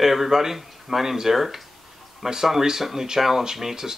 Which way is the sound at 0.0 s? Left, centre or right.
Centre.